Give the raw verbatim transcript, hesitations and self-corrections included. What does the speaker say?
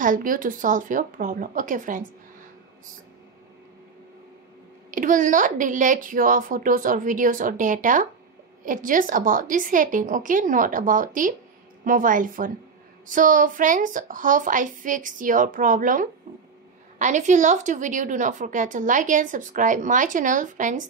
Help you to solve your problem. Okay friends, it will not delete your photos or videos or data. It's just about the setting, okay, not about the mobile phone. So friends, hope I fixed your problem. And if you loved the video, do not forget to like and subscribe my channel, friends.